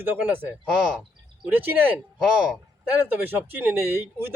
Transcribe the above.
দোকান আছে। হ্যাঁ। ওটা চিনেন? হ্যাঁ। তাহলে তবে সব চিনেন এই ওই।